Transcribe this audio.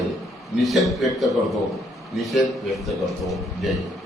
निषेध व्यक्त करतो, निषेध व्यक्त करतो. जय हिंद.